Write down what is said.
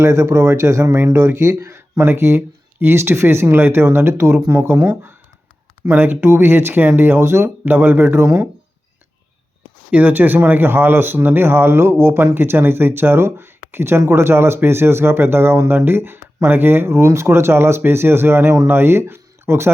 అయితే ప్రొవైడ్ చేశారు. మెయిన్ డోర్కి మనకి ఈస్ట్ ఫేసింగ్లో అయితే ఉందండి, తూర్పు ముఖము. మనకి 2 BHK అండి house, double bedroom. ఇది వచ్చేసి మనకి హాల్ వస్తుందండి. హాల్లో ఓపెన్ కిచెన్ అయితే ఇచ్చారు. కిచెన్ కూడా చాలా స్పేసియస్గా పెద్దగా ఉందండి. మనకి రూమ్స్ కూడా చాలా స్పేసియస్గానే ఉన్నాయి. ఒకసారి.